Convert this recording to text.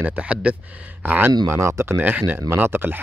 نتحدث عن مناطقنا إحنا، المناطق.